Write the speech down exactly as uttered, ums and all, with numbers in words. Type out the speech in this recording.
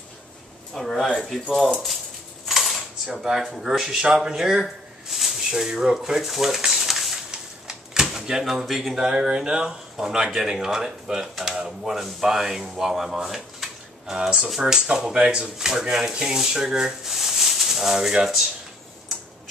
All right, people, just got back from grocery shopping here. I'll show you real quick what I'm getting on the vegan diet right now. Well, I'm not getting on it, but uh, what I'm buying while I'm on it. Uh, so first, a couple bags of organic cane sugar. Uh, we got